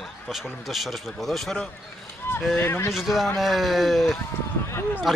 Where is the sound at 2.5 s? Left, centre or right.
Left.